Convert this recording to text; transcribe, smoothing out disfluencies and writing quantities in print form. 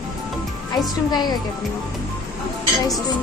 Ice cream खाएगा क्या तुम लोग? Ice cream.